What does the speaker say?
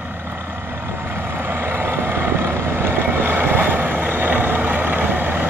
(no speech)